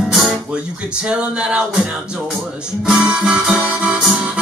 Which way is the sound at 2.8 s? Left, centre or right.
Centre.